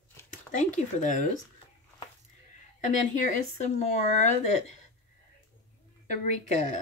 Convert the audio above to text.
Thank you for those. And then here is some more that Aireka